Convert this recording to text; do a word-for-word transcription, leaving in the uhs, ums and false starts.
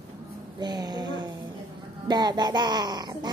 Ba ba ba ba.